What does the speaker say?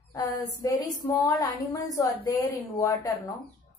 Very small animals are there in water, no?